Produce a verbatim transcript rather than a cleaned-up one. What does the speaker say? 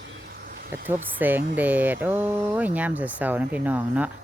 กระทบแสงแดด โอ้ยยามเช้าๆนะพี่น้องเนาะ